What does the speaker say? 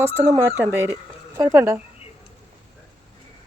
Roast മാറ്റാം പേര്, കുഴപ്പമുണ്ടോ?